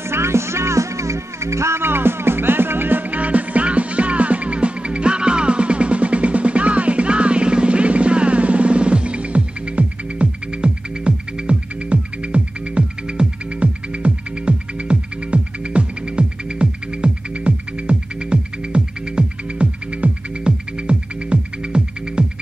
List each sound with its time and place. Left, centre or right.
0.1 s music: right
1.7 s music: right